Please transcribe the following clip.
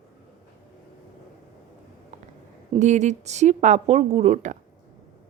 দিয়ে দিচ্ছি পাঁপড় গুঁড়োটা।